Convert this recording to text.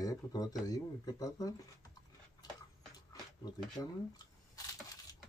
Pues todavía te digo, ¿qué pasa? Platícame.